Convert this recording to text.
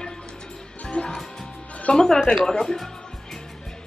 ¿Cómo se ve este gorro?